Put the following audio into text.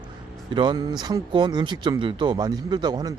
이런 상권 음식점들도 많이 힘들다고 하는데.